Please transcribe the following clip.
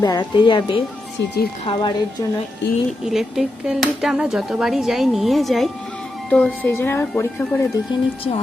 বেড়াতে যাবে সিজির খাবারের জন্য ইলেকট্রিক্যালিটা আমরা যতবারই যাই নিয়ে যাই, তো সেই জন্য আবার পরীক্ষা করে দেখে নিচ্ছি।